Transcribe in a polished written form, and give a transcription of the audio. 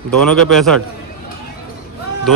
दोनों के 65।